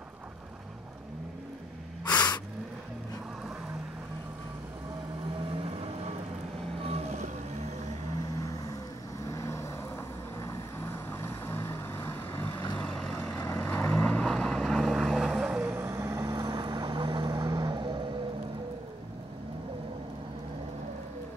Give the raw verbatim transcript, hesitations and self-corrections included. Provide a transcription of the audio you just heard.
(no speech)